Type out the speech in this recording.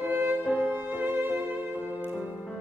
(no speech)